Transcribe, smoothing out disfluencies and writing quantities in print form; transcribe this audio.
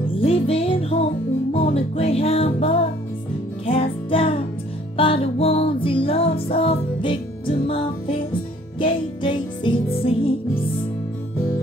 Leaving home on a Greyhound bus, cast out by the ones he loves, a victim of his gay days, it seems.